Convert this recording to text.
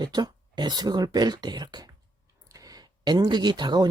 됐죠? S극을 뺄 때 이렇게 N극이 다가오니까.